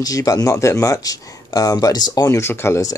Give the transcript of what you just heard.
but not that much. But it's all neutral colors.